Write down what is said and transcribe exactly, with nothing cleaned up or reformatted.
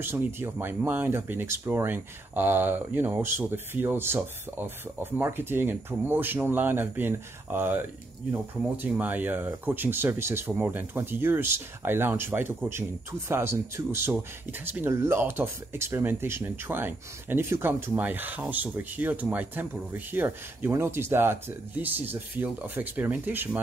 Personality of my mind. I've been exploring, uh, you know, also the fields of, of, of marketing and promotion online. I've been, uh, you know, promoting my uh, coaching services for more than twenty years. I launched Vital Coaching in two thousand two. So it has been a lot of experimentation and trying. And if you come to my house over here, to my temple over here, you will notice that this is a field of experimentation. My